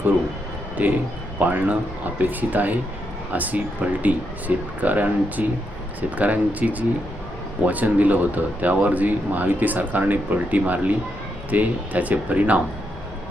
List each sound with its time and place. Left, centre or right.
0.8 s speech: right